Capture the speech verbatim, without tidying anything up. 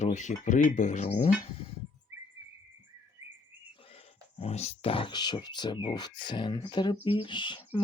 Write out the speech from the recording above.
Трохи приберу. Ось так, щоб це був центр більш.